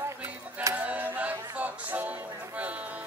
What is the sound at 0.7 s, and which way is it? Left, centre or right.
Music, centre.